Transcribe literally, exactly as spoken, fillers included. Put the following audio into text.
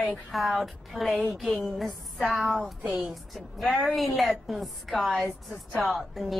Cloud plaguing the southeast. Very leaden skies to start the new.